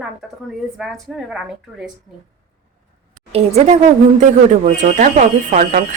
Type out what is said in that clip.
আমি ততক্ষণ রিলস বানাচ্ছিলাম, এবার আমি একটু রেস্ট নিই। এই যে দেখো ঘুম থেকে উঠে পড়েছে, ওটার পর ওকে ফল টল।